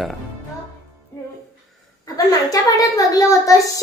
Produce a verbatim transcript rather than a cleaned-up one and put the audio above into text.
आपण मागच्या पाठात बघलं होतं.